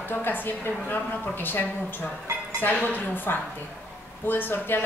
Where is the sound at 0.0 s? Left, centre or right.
Left.